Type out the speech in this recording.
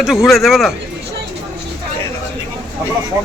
একটু ঘুরে দেবে না।